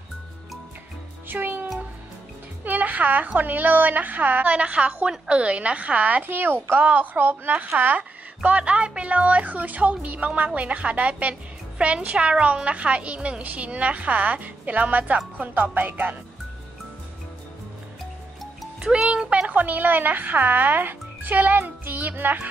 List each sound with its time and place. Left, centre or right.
1.3 s music: right
2.6 s music: right
3.3 s speech: right
4.5 s a woman's voice: right
6.2 s speech: right
7.5 s a woman's voice: right
19.0 s speech: right
19.5 s speech: right